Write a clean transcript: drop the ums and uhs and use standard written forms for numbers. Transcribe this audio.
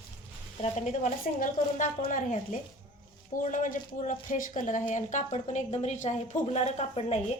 तर आता मी तुम्हाला सिंगल करून दाखवणार आहे ह्यातले. पूर्ण म्हणजे पूर्ण फ्रेश कलर आहे आणि कापड पण एकदम रिच आहे, फुगणारं कापड नाही आहे.